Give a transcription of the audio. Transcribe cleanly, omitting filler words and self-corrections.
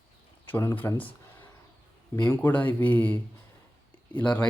చూడండి ఫ్రెండ్స్, మేము కూడా ఇవి ఇలా.